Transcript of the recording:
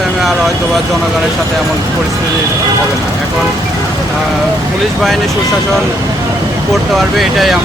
আর হয়তো বা জনগণের সাথে এমন পরিস্থিতি হবে না। এখন পুলিশ বাহিনী সুশাসন করতে পারবে, এটাই।